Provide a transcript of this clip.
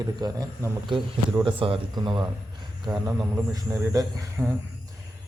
എടുക്കാൻ നമുക്ക് ഇതിലൂടെ സാധിക്കുന്നതാണ്. കാരണം നമ്മൾ മെഷീനറിയുടെ.